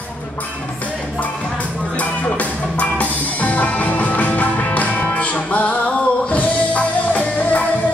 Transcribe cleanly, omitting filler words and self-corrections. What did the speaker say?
Shama.